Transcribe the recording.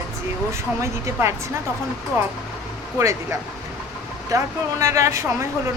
যে ও সময় দিতে পারছে না, তখন একটু অফ করে দিলাম। তারপর ওনার আর সময় হলো।